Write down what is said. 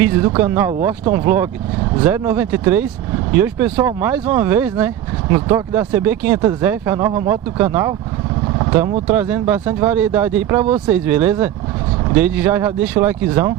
Vídeo do canal Washington Vlog 093. E hoje, pessoal, mais uma vez, né, no toque da CB500F, a nova moto do canal. Estamos trazendo bastante variedade aí pra vocês, beleza? Desde já já deixa o likezão.